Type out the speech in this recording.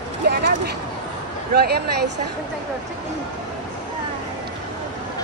Mẹ đã rồi em này sao? Check in.